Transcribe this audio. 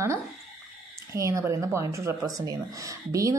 ആണ് എ എന്ന് പറയുന്ന പോയിന്റ് റെപ്രസെൻറ്റ് ചെയ്യുന്നത്. ബി എന്ന്.